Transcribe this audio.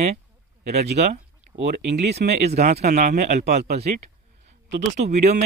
रजगा और इंग्लिश में इस घास का नाम है अल्फा अल्फा सीड। तो दोस्तों वीडियो में।